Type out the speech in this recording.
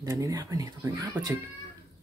Dan ini apa nih? Topeng apa, cek?